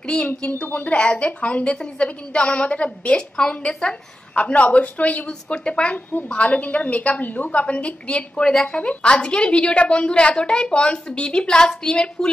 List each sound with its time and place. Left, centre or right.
0.0 s speech: left
0.6 s a woman's voice: left
0.9 s a woman's voice: left
3.2 s a woman's voice: left